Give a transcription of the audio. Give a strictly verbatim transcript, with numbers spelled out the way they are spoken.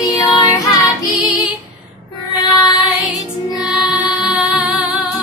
You're happy right now.